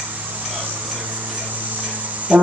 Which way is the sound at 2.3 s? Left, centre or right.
Right.